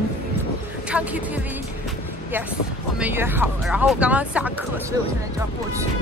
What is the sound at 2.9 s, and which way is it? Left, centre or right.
Speech, centre.